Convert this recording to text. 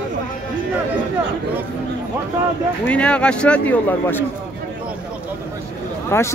Bu ineğe kaç lira diyorlar başka? Kaç?